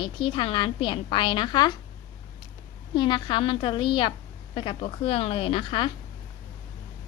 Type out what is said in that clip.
ที่ทางร้านเปลี่ยนไปนะคะ นี่นะคะมันจะเรียบไปกับตัวเครื่องเลยนะคะ